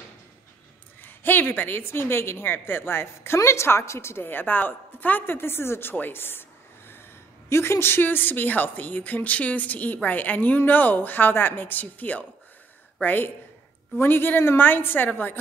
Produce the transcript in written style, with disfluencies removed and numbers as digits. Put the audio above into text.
Hey everybody, it's me Megan here at FitLife, coming to talk to you today about the fact that this is a choice. You can choose to be healthy, you can choose to eat right, and you know how that makes you feel, right? When you get in the mindset of like,